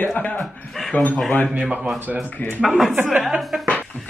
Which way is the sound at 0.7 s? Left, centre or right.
Centre.